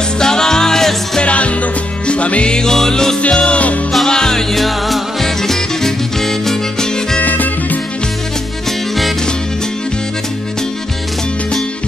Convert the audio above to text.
Estaba esperando su amigo Lucio Cabaña.